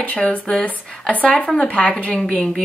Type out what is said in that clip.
I chose this, aside from the packaging being